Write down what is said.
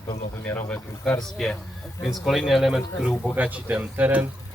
Pełnowymiarowe piłkarskie, więc kolejny element, który ubogaci ten teren.